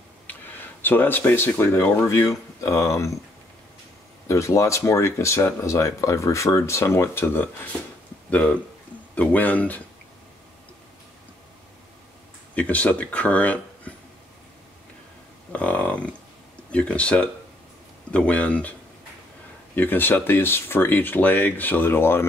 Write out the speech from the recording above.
So that's basically the overview. There's lots more you can set, as I've referred somewhat to the wind. You can set the current. You can set the wind. You can set these for each leg so that it'll automatically.